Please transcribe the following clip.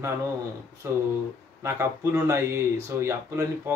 So నాకు అప్పులు ఉన్నాయి, సో ఈ అప్పులన్నీ.